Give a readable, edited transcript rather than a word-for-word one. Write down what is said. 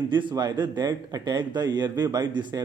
This virus that attack the airway by